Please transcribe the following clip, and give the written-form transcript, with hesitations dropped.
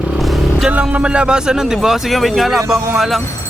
Diyan lang naman labasan nun, di ba? Sige, wait nga lang, abang ko nga lang.